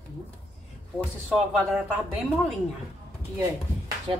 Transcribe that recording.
Fosse sovada, ela tava bem molinha. E aí, já.